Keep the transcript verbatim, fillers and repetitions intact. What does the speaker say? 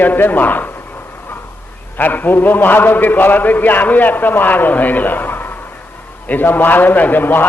হচ্ছেন মহাজন। আর পূর্ব মহাজনকে করা দেখি আমি একটা মহাজন হয়ে গেলাম। এসব মহাজন আছে মহা।